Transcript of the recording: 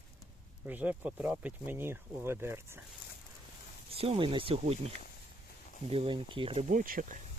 Вже потрапить мені у ведерце. Сьомий на сьогодні біленький грибочок.